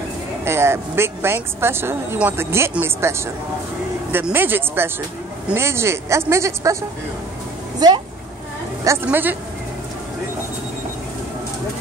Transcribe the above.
Yeah, big bank special. You want the get me special. The midget special. Midget. That's midget special? Is that? That's the midget?